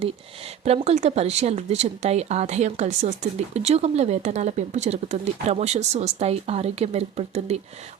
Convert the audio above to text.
ప్రముఖులతో పరిచయాలు వృద్ధి చెందుతాయి. ఆదాయం కలిసి వస్తుంది. ఉద్యోగంలో వేతనాల పెంపు జరుగుతుంది. ప్రమోషన్స్ వస్తాయి. ఆరోగ్యం మెరుగుపడుతుంది.